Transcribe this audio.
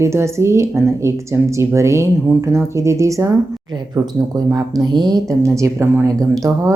લીધો છે અને એક ચમચી ભરીને હૂંઠ નાખી દીધી છે. ડ્રાયફ્રૂટ્સનું કોઈ માપ નહીં, તમને જે પ્રમાણે ગમતો હોય.